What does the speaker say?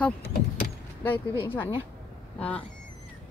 Đây quý vị các bạn nhé. Đó.